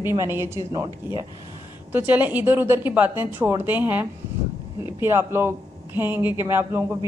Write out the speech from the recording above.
भी मैंने ये चीज़ नोट की है। तो चलें, इधर उधर की बातें छोड़ते हैं, फिर आप लोग कहेंगे कि मैं आप लोगों को।